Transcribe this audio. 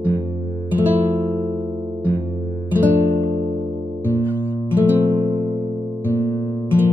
(no speech)